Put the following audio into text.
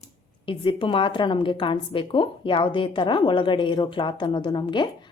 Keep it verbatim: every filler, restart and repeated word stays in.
ಈ ಜಿಪ್ ಮಾತ್ರ ನಮಗೆ ಕಾಣಿಸ್ಬೇಕು. ಯಾವುದೇ ಥರ ಒಳಗಡೆ ಇರೋ ಕ್ಲಾತ್ ಅನ್ನೋದು ನಮಗೆ.